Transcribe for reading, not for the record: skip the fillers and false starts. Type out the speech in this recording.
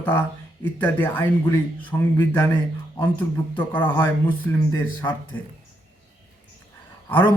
ইত্যাদি আইনগুলি সংবিধানে অন্তর্ভুক্ত করা হয় মুসলিমদের স্বার্থে। আরও।